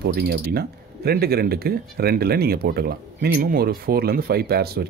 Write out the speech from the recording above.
போடுறீங்க அப்படின்னா 2க்கு 2க்கு 2ல் நீங்கள் போட்டுக்கலாம். மினிமம் ஒரு 4லேருந்து 5 பேர்ஸ் வரைக்கும்.